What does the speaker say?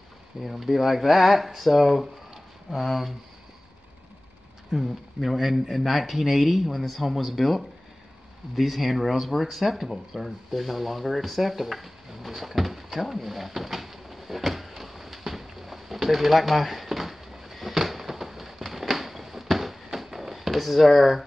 You know, be like that. So, you know, in 1980, when this home was built, these handrails were acceptable. They're no longer acceptable. I'm just kind of telling you about that. So if you like my, this is our